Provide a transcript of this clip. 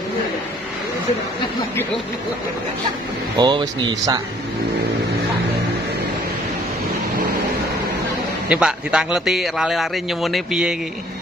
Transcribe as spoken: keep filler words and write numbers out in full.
Oh, wis ngisak. Ini Pak, ditangleti lare-lare nyuwune piye iki?